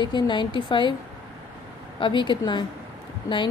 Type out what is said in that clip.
देखिए 95, अब ये कितना है? 9।